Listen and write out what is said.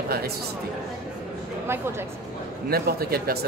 À ressusciter. Michael Jackson. N'importe quelle personne.